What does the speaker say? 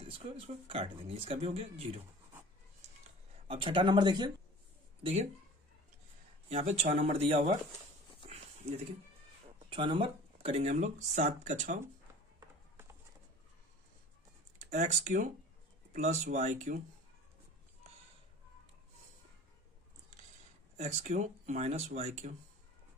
इसको काट देंगे, इसका भी हो गया 0। अब छठा नंबर देखिए, देखिए यहाँ पे 6 नंबर दिया हुआ, ये देखिए 6 नंबर करेंगे हम लोग, 7 का 6, x cube plus y cube, x cube minus y cube।